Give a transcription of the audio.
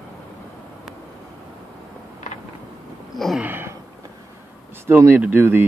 Still need to do the